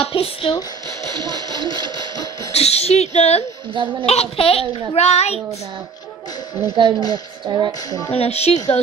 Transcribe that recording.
Pistol to shoot them. And I'm gonna Epic, right? Now. I'm gonna go in the opposite direction. I'm gonna shoot those.